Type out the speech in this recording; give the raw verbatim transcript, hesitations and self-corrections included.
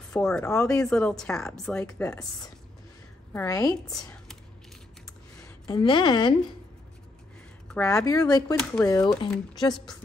forward, all these little tabs like this. All right. And then grab your liquid glue and just